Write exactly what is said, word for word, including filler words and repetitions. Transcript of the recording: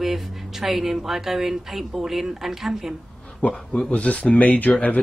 With training by going paintballing and camping. What, was this the major evidence?